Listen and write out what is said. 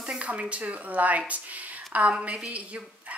Something coming to light. Maybe you